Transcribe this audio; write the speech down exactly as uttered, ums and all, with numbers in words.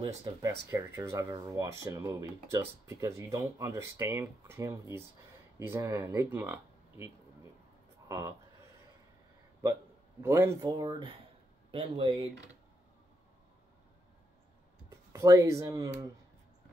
List of best characters I've ever watched in a movie, just because you don't understand him. He's he's an enigma. He, uh, but Glenn Ford, Ben Wade plays him.